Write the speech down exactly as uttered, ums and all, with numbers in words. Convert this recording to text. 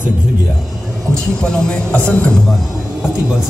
से घिर गया। कुछ ही पलों में असंख्य विमान अति बल।